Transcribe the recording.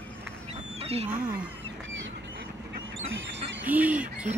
Wow. ¡Qué